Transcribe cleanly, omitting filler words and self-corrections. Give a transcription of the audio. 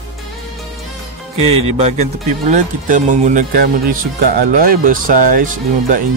Okey, di bahagian tepi pula kita menggunakan Merisuka alloy bersaiz 15.